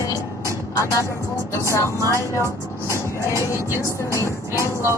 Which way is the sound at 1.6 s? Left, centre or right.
Left.